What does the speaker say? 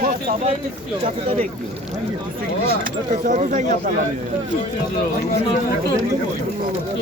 Sabah çatıda bekliyor. Ve tesadüfen yakalanıyor. Bunlar motor.